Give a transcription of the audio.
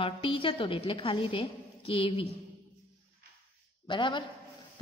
T જતો રહે એટલે ખાલી રહે કેવી, બરાબર?